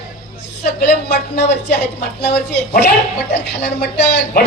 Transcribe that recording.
सगळे मटणावरचे आहेत, मटणावरचे. मटण? मटण खाणार, मटण. मटण.